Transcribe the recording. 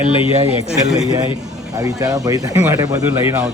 લઈ આય, એક્સેલ લઈ આય. આ બિચારા ભાઈ તારી માટે બધું લઈને આવતો.